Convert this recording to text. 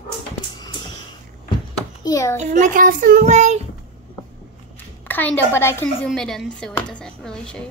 Yeah. Like Is my house in the way? Kinda, but I can zoom it in so it doesn't really show you.